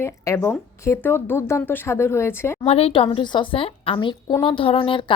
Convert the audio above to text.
এবং খেতেও দুর্দান্ত স্বাদের হয়েছে। আমার এই টমেটো সসে আমি কোনো ধরনের